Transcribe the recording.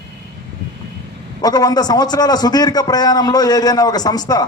ఒక 100 సంవత్సరాల సుదీర్ఘ ప్రయాణంలో ఏదైనా ఒక సంస్థ